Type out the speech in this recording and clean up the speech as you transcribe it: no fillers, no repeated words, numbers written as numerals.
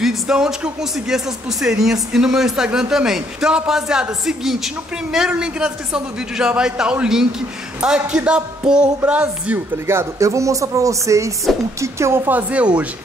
Vídeos da onde que eu consegui essas pulseirinhas e no meu Instagram também. Então, rapaziada, seguinte, no primeiro link na descrição do vídeo já vai estar o link aqui da Porro Brasil, tá ligado? Eu vou mostrar pra vocês o que que eu vou fazer hoje.